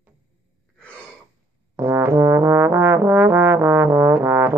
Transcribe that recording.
(no speech)